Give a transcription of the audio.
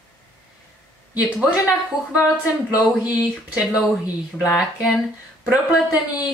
Je tvořena chuchvalcem dlouhých, předlouhých vláken, propletených.